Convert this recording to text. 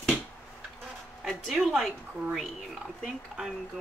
I do like green. I think I'm